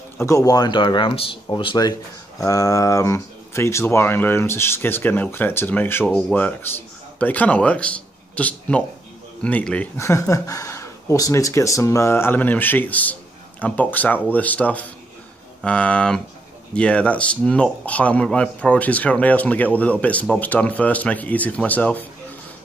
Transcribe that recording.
I've got wiring diagrams, obviously, for each of the wiring looms. It's just a case of getting it all connected to make sure it all works. But it kind of works, just not neatly. Also need to get some aluminium sheets and box out all this stuff. Yeah, that's not high on my priorities currently. I just want to get all the little bits and bobs done first to make it easy for myself.